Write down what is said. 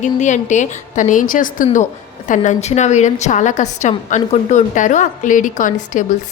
అంటే తను ఏం చేస్తుందో తను అంచనా వేయడం చాలా కష్టం అనుకుంటూ ఉంటారు ఆ లేడీ కానిస్టేబుల్స్.